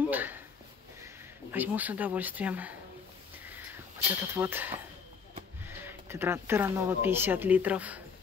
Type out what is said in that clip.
Возьму с удовольствием. Вот этот вот Терранова 50 литров.